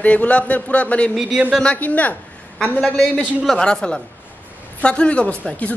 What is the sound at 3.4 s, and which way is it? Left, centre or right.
A man's voice, centre.